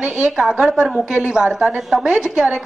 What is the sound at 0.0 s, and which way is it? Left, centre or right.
A woman's voice, centre.